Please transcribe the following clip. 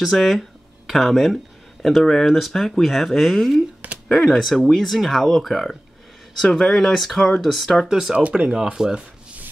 Is a common, and the rare in this pack we have a very nice, a Weezing Holo card. So very nice card to start this opening off with.